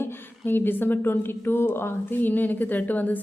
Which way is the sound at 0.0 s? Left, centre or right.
Left.